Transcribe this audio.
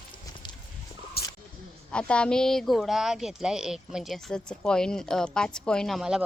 आता आम्ही घोडा घेतलाय एक, म्हणजे असंच पॉईंट 5 पॉईंट आम्हाला.